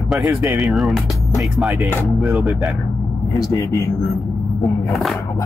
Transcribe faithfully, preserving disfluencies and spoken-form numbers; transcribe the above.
But his day being ruined makes my day a little bit better. His day being ruined only helps my own.